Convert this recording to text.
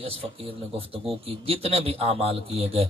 इस फ़कीर ने गुफ्तगू की, जितने भी आमाल किए गए।